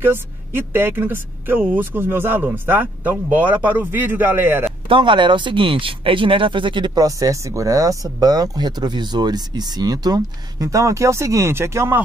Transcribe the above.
E técnicas que eu uso com os meus alunos, tá? Então bora para o vídeo, galera. Então, galera, é o seguinte, a Ednei já fez aquele processo de segurança, banco, retrovisores e cinto. Então aqui é o seguinte, aqui é uma